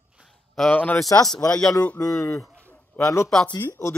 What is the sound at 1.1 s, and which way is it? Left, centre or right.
Speech, left.